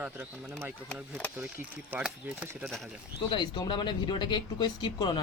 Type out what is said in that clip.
এখন মানে মাইক্রোফোনের ভেতরে কি কি পার্টস দিয়েছে সেটা দেখা যাক। তো গাইস, তোমরা মানে ভিডিওটাকে একটু স্কিপ করো না।